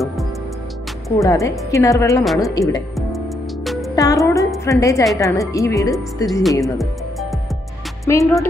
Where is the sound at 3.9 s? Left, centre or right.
Centre.